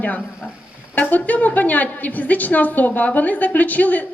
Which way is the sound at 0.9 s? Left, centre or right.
Left.